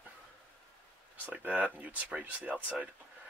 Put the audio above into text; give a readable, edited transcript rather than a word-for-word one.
Just like that, and you'd spray just the outside.